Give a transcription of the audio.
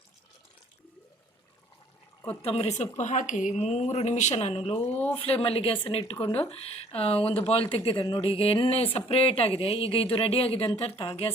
ಕೊತ್ತಂಬರಿ ಸೊಪ್ಪು ಹಾಕಿ 3 ನಿಮಿಷ ನಾನು ಲೋ ಫ್ಲೇಮಲ್ಲಿ ಗ್ಯಾಸನ್ನು ಇಟ್ಟುಕೊಂಡು ಒಂದು ಬಾಯ್ಲ್ ತೆಗೆದಿದ್ದೇನೆ. ನೋಡಿ, ಈಗ ಎಣ್ಣೆ ಸಪ್ರೇಟ್ ಆಗಿದೆ. ಈಗ ಇದು ರೆಡಿಯಾಗಿದೆ ಅಂತ ಅರ್ಥ. ಗ್ಯಾಸ್.